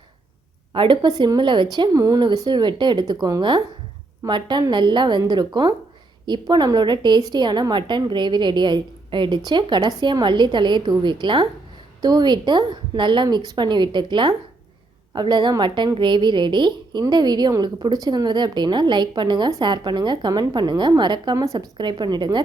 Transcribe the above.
அடுப்பை சிம்மில் வச்சு 3 விசில் விட்டு எடுத்துக்கோங்க. மட்டன் நல்லா வெந்திருக்கும். இப்போ நம்மளோட டேஸ்டியான mutton gravy ready ஆகிடுச்சு. கடைசியாக மல்லித்தழையை தூவிக்கலாம். தூவிட்டு நல்லா மிக்ஸ் பண்ணி விட்டுக்கலாம். அவ்வளோதான், mutton gravy ready. இந்த வீடியோ உங்களுக்கு பிடிச்சிருந்தது அப்படின்னா லைக் பண்ணுங்கள், ஷேர் பண்ணுங்கள், கமெண்ட் பண்ணுங்கள். மறக்காமல் சப்ஸ்கிரைப் பண்ணிவிடுங்க.